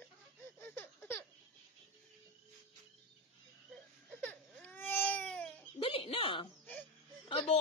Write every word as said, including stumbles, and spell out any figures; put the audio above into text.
Dali na. Abo.